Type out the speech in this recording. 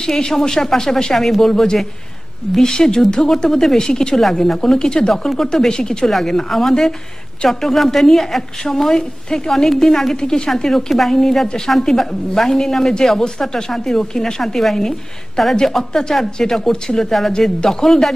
সেই সমস্যার পাশাপাশি আমি বলবো যে বিশ্বে যুদ্ধ করতে মধ্যে বেশি কিছু লাগে না, কোনো কিছু দখল করতে বেশি কিছু লাগে না। আমাদের চট্টগ্রামটা নিয়ে এক সময় থেকে, অনেক দিন আগে থেকে শান্তিরক্ষী বাহিনীরা, শান্তি বাহিনী নামে যে অবস্থাটা, শান্তিরক্ষী না শান্তি বাহিনী, তারা যে অত্যাচার যেটা করছিল, তারা যে দখলদারি।